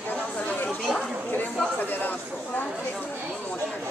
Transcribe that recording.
C'est bien plus beau. Ça dérange pas.